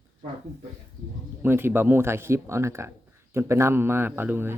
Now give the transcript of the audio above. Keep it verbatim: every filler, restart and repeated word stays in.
มื้อที่บ่าวหมู่ถ่ายคลิปเอานะกะจนไปนำมาปะลุงเอ้ย.